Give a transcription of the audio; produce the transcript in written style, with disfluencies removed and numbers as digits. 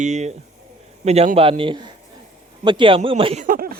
แม่นหยังบาดนี้ มาแก้มือใหม่